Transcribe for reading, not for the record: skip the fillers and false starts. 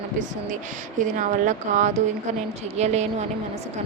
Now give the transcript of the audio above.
అనిపిస్తుంది. ఇది నా వల్ల కాదు, ఇంకా నేను చెయ్యలేను అని మనసుకు.